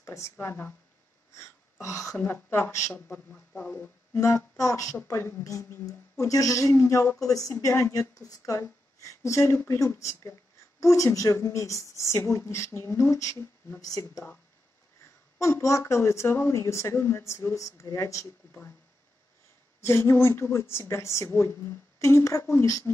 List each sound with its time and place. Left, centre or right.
0.0 s speech: left
1.3 s throat clearing: left
2.1 s speech: left
3.5 s speech: centre
4.1 s speech: left
15.3 s speech: left
19.8 s speech: left